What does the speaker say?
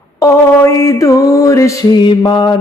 ওই দূর সীমানা।